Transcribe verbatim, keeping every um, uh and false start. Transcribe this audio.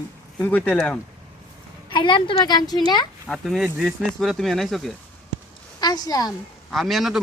তুমি কইতে এলে এখন? আইলাম তোমার গান শুনে। আর তুমি এই ড্রেস মেস পরে তুমি এনাইছো কে? আসলাম। আমি এনে তো।